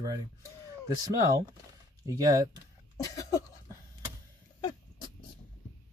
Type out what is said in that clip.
Writing. The smell you get.